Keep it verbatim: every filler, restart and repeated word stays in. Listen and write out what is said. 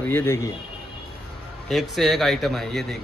ये देखिए, एक से एक आइटम है, ये देखिए।